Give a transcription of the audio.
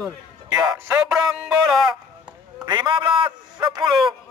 Ya, seberang bola 15-10.